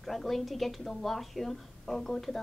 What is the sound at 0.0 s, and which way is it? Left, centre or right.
A woman's voice, centre.